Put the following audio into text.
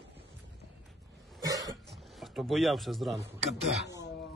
А то боявся зранку. Кота.